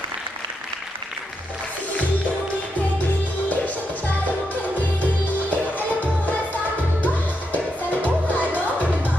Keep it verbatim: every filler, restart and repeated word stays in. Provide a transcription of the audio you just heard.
سيكاديلي وميكاديلي شد شعري وكنجريلي، قلبوها سامبا سموها رومبا.